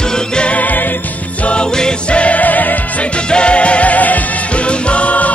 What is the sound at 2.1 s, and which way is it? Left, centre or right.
Music, left.